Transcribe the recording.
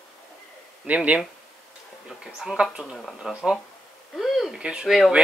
님 이렇게 삼각존을 만들어서 이렇게 해주세요. 왜요?